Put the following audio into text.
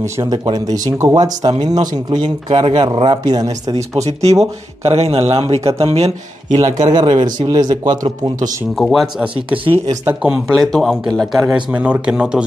Emisión de 45 watts. También nos incluyen carga rápida en este dispositivo, carga inalámbrica también, y la carga reversible es de 4.5 watts, así que sí está completo, aunque la carga es menor que en otros.